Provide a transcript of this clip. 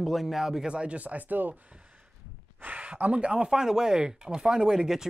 Now because I'm gonna find a way. I'm gonna find a way to get you.